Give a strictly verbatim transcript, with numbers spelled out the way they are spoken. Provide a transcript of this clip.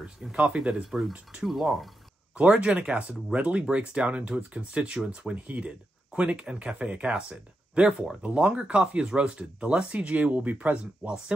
In coffee that is brewed too long. Chlorogenic acid readily breaks down into its constituents when heated, quinic and caffeic acid. Therefore, the longer coffee is roasted, the less C G A will be present while